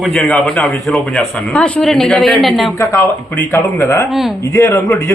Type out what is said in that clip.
Open చేయను కాబట్టి నాకు విషయంలో ఓపెన్ చేస్తాను. షూర్ అండి, ఇలా వేయండి అన్న. ఎందుకంటే మీకు ఇంకా ఇప్పుడు ఈ కలర్ ఉంది కదా, ఇదే రంగులో డిజైన్.